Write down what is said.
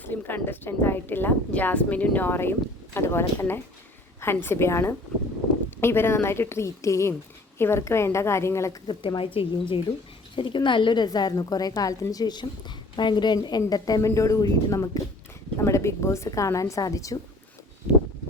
മുസ്ലിം contestants ആയിട്ടുള്ള ജാസ്മിനും നോറയും അതുപോലെ തന്നെ ഹൻസിബയാണ്. ഇവരെ നന്നായിട്ട് ട്രീറ്റ് ചെയ്യുകയും ഇവർക്ക് വേണ്ട കാര്യങ്ങളൊക്കെ കൃത്യമായി ചെയ്യുകയും ചെയ്തു. ശരിക്കും നല്ലൊരു രസമായിരുന്നു. കുറേ കാലത്തിന് ശേഷം ഭയങ്കര എന്റർടൈൻമെൻറ്റോട് കൂടിയിട്ട് നമുക്ക് നമ്മുടെ ബിഗ് ബോസ് കാണാൻ സാധിച്ചു.